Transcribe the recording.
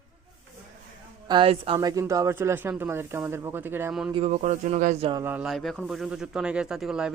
Guys, আমরা কিন্তু আবার চলে আসলাম তোমাদেরকে আমাদের পক্ষ থেকে ডায়মন্ড গিভঅ্যাওয়ে করার জন্য। গাইজ, যারা লাইভ এখন পর্যন্ত যুক্ত নাই গাইজ, তাদেরকে লাইভে।